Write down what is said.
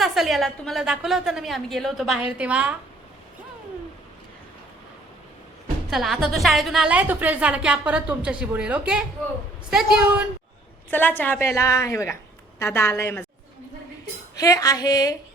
असेल याला. तुम्हाला दाखवलं होतं ना मी, आम्ही गेलो होतो बाहेर तेव्हा. चला, आता तो शाळेतून आलाय, तो फ्रेश झाला की परत तुमच्याशी बोलेल. Okay, stay tune. चला चहा प्यायला. हे बघा, दादा आलाय माझा. हे आहे.